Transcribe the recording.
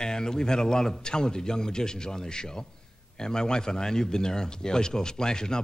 And we've had a lot of talented young magicians on this show. And my wife and I, and you've been there, a place called Splashes. Now,